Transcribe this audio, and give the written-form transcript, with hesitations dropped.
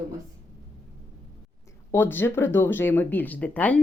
Отже, продовжуємо більш детально.